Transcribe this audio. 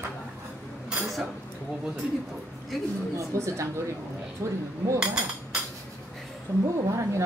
그래서 표고버섯. 여기 또 버섯 장조림 조림 먹어봐라. 좀 먹어봐라, 니나.